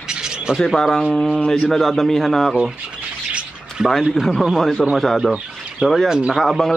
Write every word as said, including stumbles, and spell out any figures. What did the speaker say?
Kasi parang medyo nadadamihan na ako. Baka hindi ko na ma-monitor masyado. Pero yan, nakaabang.